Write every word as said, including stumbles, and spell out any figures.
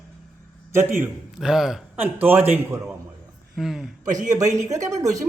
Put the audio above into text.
જતી રહ્યું. હા. અને તો જઈને ખોલવા મળ્યો. હમ. પછી એ ભાઈ નીકળ્યો કે ડોશી.